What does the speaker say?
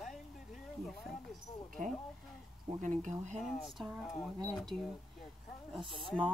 You focus, okay? We're going to go ahead and start. We're going to do a small.